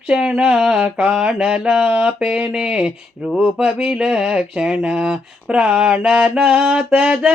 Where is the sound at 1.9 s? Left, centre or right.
Right.